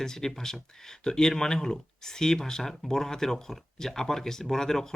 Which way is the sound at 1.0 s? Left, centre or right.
Left.